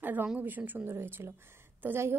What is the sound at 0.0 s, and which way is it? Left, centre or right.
A woman's voice, right.